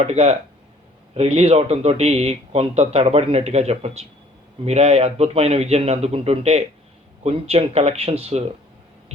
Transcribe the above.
పాటుగా రిలీజ్ అవటంతో కొంత తడబడినట్టుగా చెప్పచ్చు. మిరాయ్ అద్భుతమైన విజయాన్ని అందుకుంటుంటే కొంచెం కలెక్షన్స్.